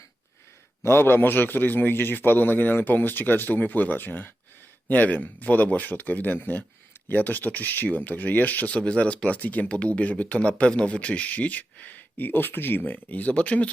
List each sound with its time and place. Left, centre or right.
0.8 s a man's voice: left